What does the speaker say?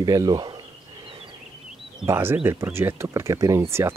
Livello base del progetto, perché è appena iniziato.